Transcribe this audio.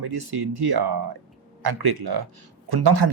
Medicine ที่อังกฤษเหรอ คุณต้องทำ